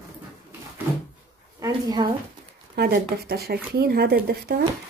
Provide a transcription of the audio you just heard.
عندي هذا الدفتر، شايفين هذا الدفتر؟